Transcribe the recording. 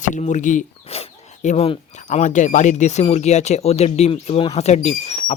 মুরগি এবং আমার যে বাড়ির দেশি মুরগি আছে ওদের ডিম এবং হাঁসের ডিম।